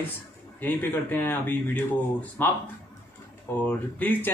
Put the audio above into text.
यहीं पे करते हैं अभी वीडियो को समाप्त, और प्लीज़।